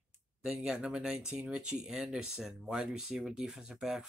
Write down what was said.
Then you got number 19, Richie Anderson, wide receiver, defensive back,